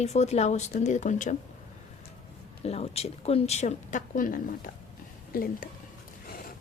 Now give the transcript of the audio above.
3/4 లా వస్తుంది. ఇది కొంచెం ఇలా వచ్చింది, కొంచెం తక్కువ ఉందన్నమాట లెంత్.